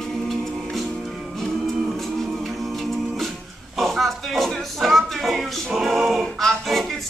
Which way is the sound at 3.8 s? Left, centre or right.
Centre.